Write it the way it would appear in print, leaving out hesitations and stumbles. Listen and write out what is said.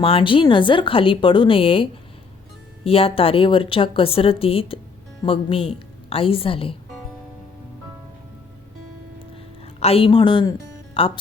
माझी नजर खाली पडू नये या तारेवरच्या कसरतीत मग मी आई झाले. आई म्हणून.